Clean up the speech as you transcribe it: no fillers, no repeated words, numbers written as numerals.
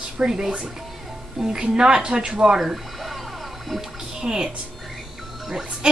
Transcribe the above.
It's pretty basic. And you cannot touch water. You can't. It's